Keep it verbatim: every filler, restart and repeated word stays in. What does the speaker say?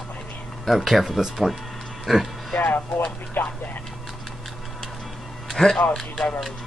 I don't care for this point. Yeah, boy, we got that. Oh, jeez, I remember.